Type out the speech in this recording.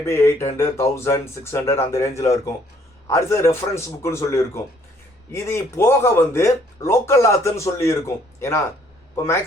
800, 1000, 600 அந்த ரேஞ்சில் இருக்கும். அடுத்தது ரெஃபரன்ஸ் புக்குன்னு சொல்லி இருக்கும். இது போக வந்து லோக்கல் ஆத்தர்னு சொல்லி இருக்கும். ஏன்னா இப்போ மேக்ஸ்.